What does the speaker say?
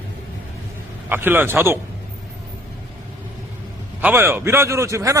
아킬라는 자동. 봐봐요. 미라주로 지금 해놨.